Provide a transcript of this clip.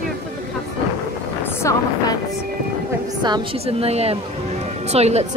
Here in front of the castle, sat on the fence, waiting for Sam. She's in the toilets.